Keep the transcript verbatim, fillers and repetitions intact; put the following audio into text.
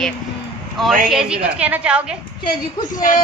और शेजी कुछ कहना चाहोगे? शेजी खुश हुए।